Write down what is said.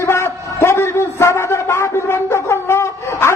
কবির বিন সামাদের মাহফিল বন্ধ করলো।